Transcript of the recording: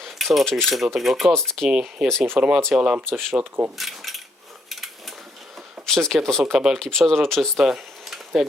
Są oczywiście do tego kostki, jest informacja o lampce w środku. Wszystkie to są kabelki przezroczyste. Jak